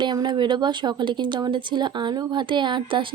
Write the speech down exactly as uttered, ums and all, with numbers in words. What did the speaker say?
আমরা বেরোবো। সকালে কিন্তু আমাদের ছিল আলু ভাতে আর তার।